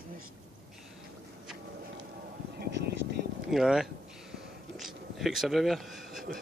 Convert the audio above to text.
Hooks on his tail. Aye. Hooks everywhere.